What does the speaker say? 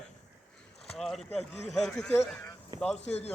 Harika. Herkese tavsiye ediyorum.